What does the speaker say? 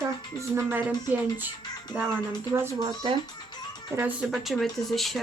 Z numerem 5 dała nam 2 zł. Teraz zobaczymy te ze